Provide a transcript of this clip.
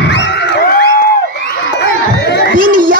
దీన్ని.